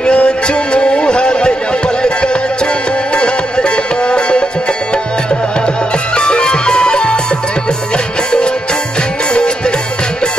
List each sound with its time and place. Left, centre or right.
0.0 s music: left
6.1 s music: left
9.3 s music: left